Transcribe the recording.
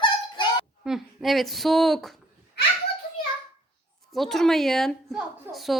Hı, evet, soğuk. Oturmayın. Soğuk. Soğuk.